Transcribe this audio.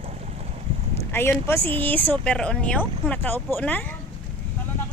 Ayun po si Super Onyok, nakaupo na.